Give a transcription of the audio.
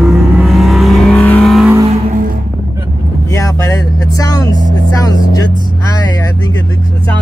Yeah, but it sounds just, I think it sounds.